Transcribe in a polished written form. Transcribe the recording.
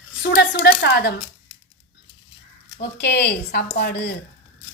சுட சுட சாதம். ஓகே, சாப்பாடு.